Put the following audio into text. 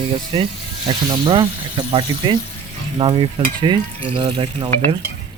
গেছে। এখন আমরা একটা বাটিতে নামিয়ে ফেলছি। বন্ধুরা দেখেন আমাদের।